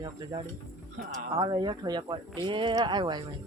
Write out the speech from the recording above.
આપણે જાડે આવે હેઠો એકવાર. એ આવ્યો આવ્યો.